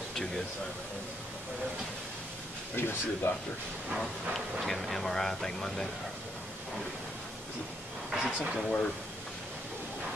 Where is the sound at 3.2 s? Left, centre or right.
Left.